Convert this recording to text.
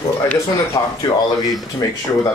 Well, I just want to talk to all of you to make sure that.